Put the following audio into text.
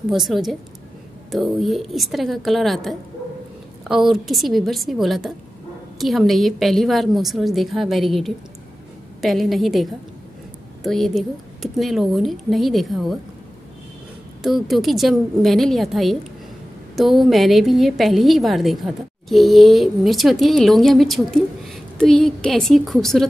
Moss रोज है। तो ये इस तरह का कलर आता है। और किसी व्यूअर्स ने बोला था कि हमने ये पहली बार मॉस रोज देखा वेरीगेटेड, पहले नहीं देखा। तो ये देखो कितने लोगों ने नहीं देखा होगा। तो क्योंकि जब मैंने लिया था ये, तो मैंने भी ये पहली ही बार देखा था कि ये मिर्च होती है, ये लौंगिया मिर्च होती है। तो ये कैसी खूबसूरत।